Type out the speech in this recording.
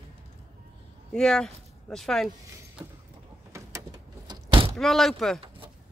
Ja, dat is fijn. Doe maar lopen.